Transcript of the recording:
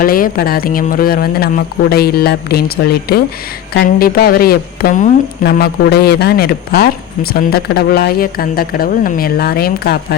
கவலையே படாதீங்க, முருகர் வந்து நம்ம கூட இல்லை அப்படின்னு சொல்லிட்டு. கண்டிப்பாக அவர் எப்பவும் நம்ம கூடயே தான் இருப்பார். நம் சொந்த கடவுளாகிய கந்த கடவுள் நம்ம எல்லாரையும் காப்பார்.